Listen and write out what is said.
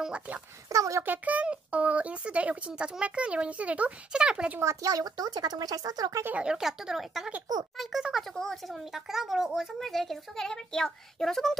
것 같아요. 그 다음으로 이렇게 큰 인스들, 이렇게 진짜 정말 큰 이런 인스들도 3장을 보내준 것 같아요. 이것도 제가 정말 잘 써도록 할게요. 이렇게 놔두도록 일단 하겠고, 상이 크서가지고 죄송합니다. 그 다음으로 온 선물들 계속 소개를 해볼게요. 이런 소봉투.